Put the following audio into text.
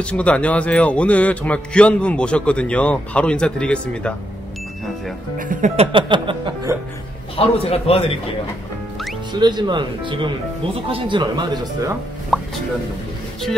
친구들 안녕하세요. 오늘 정말 귀한 분 모셨거든요. 바로 인사드리겠습니다. 안녕하세요. 바로 제가 도와드릴게요. 실례지만 지금 노숙하신 지는 얼마나 되셨어요? 7년 정도. 7년.